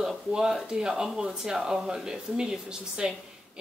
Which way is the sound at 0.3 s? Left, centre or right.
Centre.